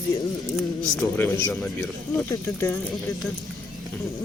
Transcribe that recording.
100 гривень за набір. Ну, вот это да, вот это.